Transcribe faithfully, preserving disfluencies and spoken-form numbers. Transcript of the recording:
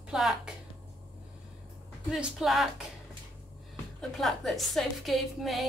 Plaque, this plaque, the plaque that Soph gave me.